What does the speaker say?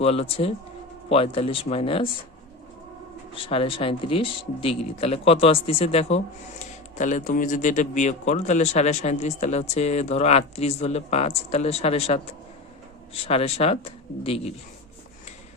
হচ্ছে 45 minus 37.5 degree. তাহলে কত আসতেছে দেখো, তাহলে তুমি যদি এটা বিয়োগ করো তাহলে 37.5, তাহলে হচ্ছে ধরো 38 ধরলে 5, তাহলে 7.5, 7.5 ডিগ্রি।